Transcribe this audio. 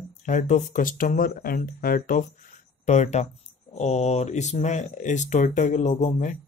Heart of customer and heart of Toyota. और इसमें इस टोयोटा के लोगों में।